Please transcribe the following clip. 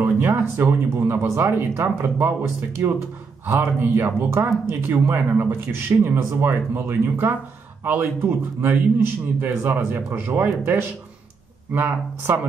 Дня. Сьогодні був на базарі і там придбав ось такі от гарні яблука, які у мене на батьківщині називають малинівка, але й тут, на Рівненщині, де зараз я проживаю, теж саме.